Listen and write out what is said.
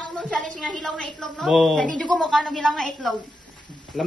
Mong challenge nga hilaw nga itlog, no? Bo. Sa di jud ko mo kanog hilaw nga itlog.